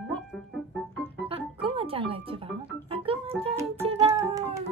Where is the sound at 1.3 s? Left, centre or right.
Centre.